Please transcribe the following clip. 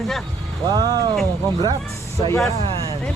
Wow, congrats. Ayan.